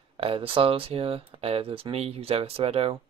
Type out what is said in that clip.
The soils here, there's me, who's Erythredo.